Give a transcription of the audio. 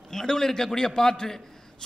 நடுவில் இருக்கக்கூடிய பார்ட்டு.